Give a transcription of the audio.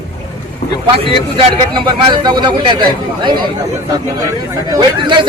हे 559 गट नंबर माझा 14 गुंठ्याचा आहे. वैयक्तिक नाही.